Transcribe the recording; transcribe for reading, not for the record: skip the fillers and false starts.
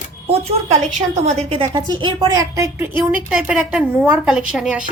প্রচুর কালেকশন তোমাদেরকে দেখাচ্ছি। এরপরে একটা একটু ইউনিক টাইপের একটা নোয়ার কালেকশানে আসি।